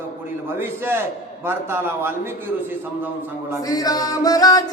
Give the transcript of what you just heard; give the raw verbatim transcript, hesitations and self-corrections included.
पुढील भविष्य भरताला वाल्मिकी ऋषी समजावून सांगू लागले. श्रीराम.